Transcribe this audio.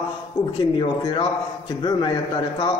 وبكميه وفيرة. تبعوا معايا الطريقة.